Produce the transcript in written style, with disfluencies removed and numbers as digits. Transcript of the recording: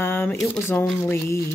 It was only